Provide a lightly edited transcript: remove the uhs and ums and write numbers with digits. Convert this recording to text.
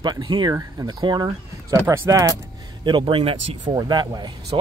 Button here in the corner. So I press that, it'll bring that seat forward that way. So